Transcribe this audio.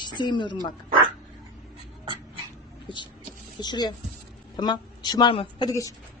Sevmiyorum bak. Geç. Geç şuraya. Tamam. Şımarma. Hadi geç.